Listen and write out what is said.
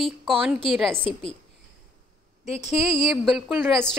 Corn की recipe. देखिए, ये बिल्कुल रेस्टोरेंट।